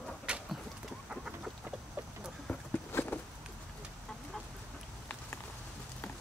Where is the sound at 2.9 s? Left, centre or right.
Left.